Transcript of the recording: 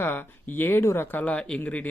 7 రకాల ఇంగ్రీడియంట్స్.